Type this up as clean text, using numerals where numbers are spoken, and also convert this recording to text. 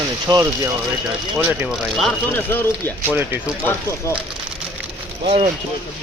6 રૂપિયામાં વેચાય. ક્વોલિટીમાં કાંઈ 1206 રૂપિયા. Quality super. 1206.